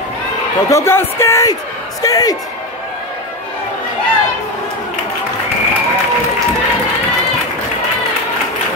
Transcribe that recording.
Go, go, go, skate! Skate!